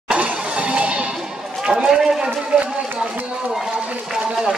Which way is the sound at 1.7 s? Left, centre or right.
Centre.